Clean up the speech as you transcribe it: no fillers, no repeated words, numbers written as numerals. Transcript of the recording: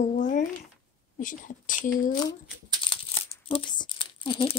4. We should have 2. Oops, I hit